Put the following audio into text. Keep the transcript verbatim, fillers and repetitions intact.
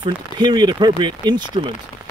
Period-appropriate instrument.